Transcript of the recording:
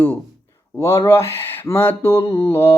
ওয়া রাহমাতুল্লাহ।